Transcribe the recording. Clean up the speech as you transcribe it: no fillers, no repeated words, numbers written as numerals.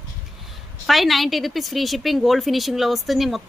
590 rupees free shipping, gold ఫినిషింగ్లో వస్తుంది. మొత్తం.